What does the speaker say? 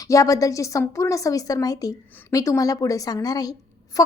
याबद्दलची संपूर्ण सविस्तर माहिती मी तुम्हाला पुढे सांगणार आहे.